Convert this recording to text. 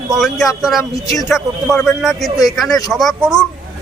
বলেন যে আপনারা মিছিলটা করতে পারবেন না, কিন্তু এখানে সভা করুন।